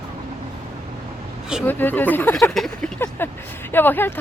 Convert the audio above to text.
왜? 야, 막 혈.